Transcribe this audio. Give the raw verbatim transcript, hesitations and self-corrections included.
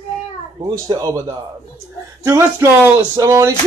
Who's the Obadon? Dude, let's go, Simone.